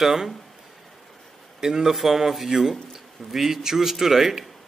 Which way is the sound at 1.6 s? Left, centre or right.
Centre.